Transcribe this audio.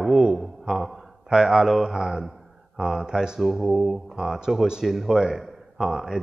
母，吼，刣阿罗汉，吼，刣师父，吼，出佛身血，吼，会。